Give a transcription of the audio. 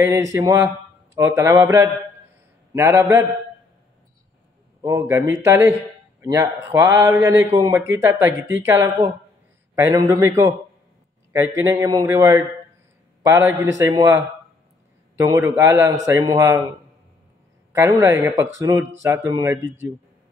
Ini si mo. O tanawa, Brad. Nara, Brad. O gamitan ni. Nya kuhaan niya ni kung makita ta gitika lang ko. Pahinumdumi ko. Kay kining imong reward para gini sa imuha tungod og alang sa imuhang kanunay nga pagsunod sa atong mga video.